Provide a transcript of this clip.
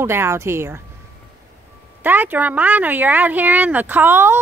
Out here. Dr. Romano, you're out here in the cold?